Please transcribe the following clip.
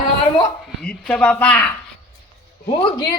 સવારમાં? ગીત છે બાપા. હું ગીત?